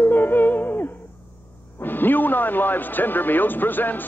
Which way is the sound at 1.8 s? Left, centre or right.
Left.